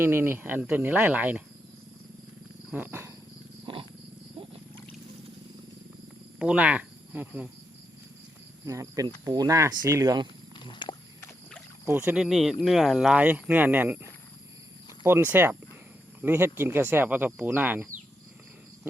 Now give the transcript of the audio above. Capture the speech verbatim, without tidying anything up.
นี่นี่อันตัวนี้หลายหลายนี่ ปูนา นะเป็นปูนาสีเหลือง ปูชนิดนี้เนื้อหลายเนื้อแน่น ปนแซบ หรือเฮ็ดกินก็แซบว่าตัวปูนานี่